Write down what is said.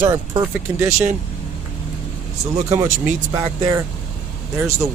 Are in perfect condition. So look how much meat's back there. There's the